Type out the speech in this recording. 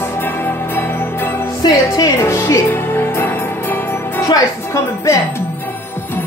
Satanic shit. Christ is coming back.